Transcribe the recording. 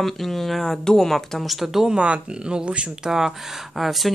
дома, потому что дома, ну, в общем-то, все.